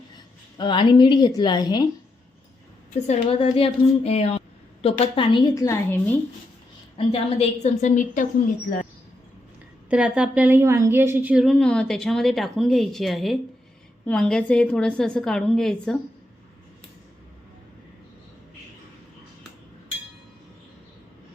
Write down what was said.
आणि मीठ घेतलं आहे. तर सर्वात आधी आपण टोपात पाणी घेतलं आहे मी आणि त्यामध्ये 1 चमचा मीठ टाकून घेतलं. तर आता आपल्याला ही वांगी अशी चिरून त्याच्यामध्ये टाकून घ्यायची आहे. वांग्याचं हे थोडंसं असं काढून घ्यायचं.